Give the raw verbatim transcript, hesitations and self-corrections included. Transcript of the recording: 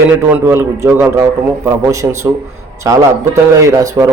లేనటువంటి వాళ్ళకి ఉద్యోగాలు రావటము, ప్రమోషన్స్ చాలా అద్భుతంగా ఈ రాశివారు.